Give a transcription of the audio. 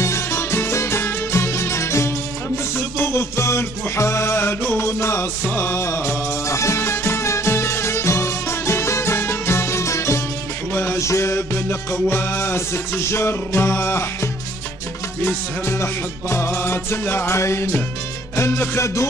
مسبوغ في الكحال ونصاح، الحواجب القواس تجرح، بيسهل لحظات العين الخدود.